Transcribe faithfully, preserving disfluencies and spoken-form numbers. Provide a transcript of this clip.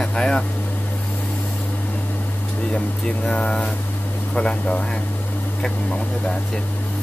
Thấy không? Bây giờ mình chiên uh, khoai lang đỏ ha, cắt mỏng thế đã chiên.